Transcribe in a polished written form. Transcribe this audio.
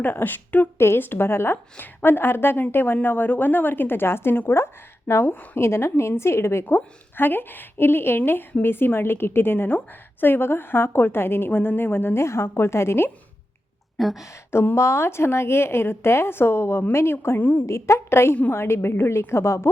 ಅಷ್ಟು ಟೇಸ್ಟ್ ಬರಲ್ಲ. ಒಂದು ಅರ್ಧ ಗಂಟೆ, 1 ಅವರು, 1 ಅವರ್ಗಿಂತ ಜಾಸ್ತಿನೂ ಕೂಡ ನಾವು ಇದನ್ನು ನೆನೆಸಿ ಇಡಬೇಕು. ಹಾಗೆ ಇಲ್ಲಿ ಎಣ್ಣೆ ಬಿಸಿ ಮಾಡಲಿಕ್ಕೆ ಇಟ್ಟಿದ್ದೆ ನಾನು. ಸೊ ಇವಾಗ ಹಾಕ್ಕೊಳ್ತಾ ಇದ್ದೀನಿ, ಒಂದೊಂದೇ ಒಂದೊಂದೇ ಹಾಕ್ಕೊಳ್ತಾ ಇದ್ದೀನಿ. ತುಂಬ ಚೆನ್ನಾಗೇ ಇರುತ್ತೆ. ಸೊ ಒಮ್ಮೆ ನೀವು ಖಂಡಿತ ಟ್ರೈ ಮಾಡಿ ಬೆಳ್ಳುಳ್ಳಿ ಕಬಾಬು.